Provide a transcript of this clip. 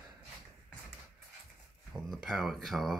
On the power car.